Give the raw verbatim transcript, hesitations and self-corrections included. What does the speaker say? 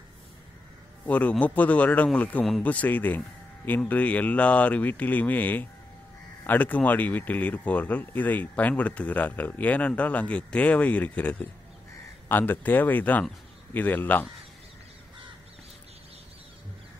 ஒரு முப்பது வருடங்களுக்கு முன்பு செய்தேன். இன்று எல்லார் வீட்டிலையுமே அடுக்குமாடி வீட்டில் இருப்பவர்கள் இதை பயன்படுத்துகிறார்கள். ஏனென்றால் அங்கே தேவை இருக்கிறது. அந்த தேவைதான் இதெல்லாம்.